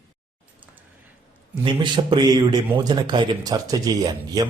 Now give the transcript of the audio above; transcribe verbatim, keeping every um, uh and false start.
നിമിഷപ്രിയയുടെ മോചനക്കാര്യം ചർച്ച ചെയ്യാൻ എം.